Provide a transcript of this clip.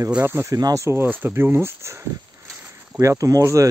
Невероятна финансова стабилност, която може да я